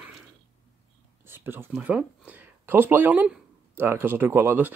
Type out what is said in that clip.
Spit off my phone. Cosplay on him, because I do quite like this.